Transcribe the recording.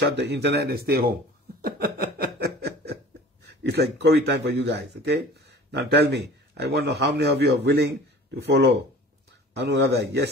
Shut the internet and stay home. It's like COVID time for you guys, okay? Now tell me, I want to know how many of you are willing to follow Anuradha. Yes.